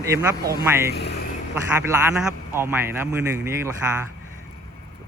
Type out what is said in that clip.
M ครับออกใหม่ ราคาเป็นล้านนะครับ ออกใหม่นะมือหนึ่งนี่ราคา